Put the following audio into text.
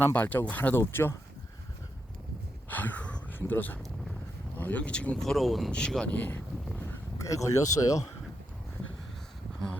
한 발자국 하나도 없죠. 아휴, 힘들어서. 여기 지금 걸어온 시간이 꽤 걸렸어요.